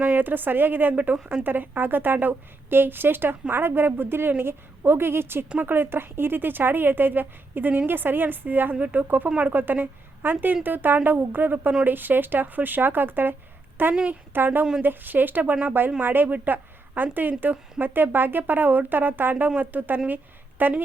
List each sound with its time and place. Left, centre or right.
0.0 s a woman's voice: right
5.5 s a woman's voice: right